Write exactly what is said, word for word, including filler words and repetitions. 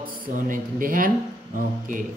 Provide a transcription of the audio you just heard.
So, naintindihan? Okay.